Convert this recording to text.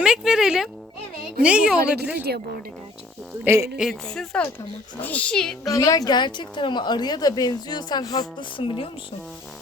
Yemek verelim. Evet. Ne yiyor olabilir? Hareket ediyor bu arada gerçekten. Etsin zaten baksana. Dişi Rüya gerçekten ama arıya da benziyor. Sen haklısın biliyor musun?